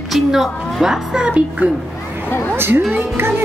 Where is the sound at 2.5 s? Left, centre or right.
Right.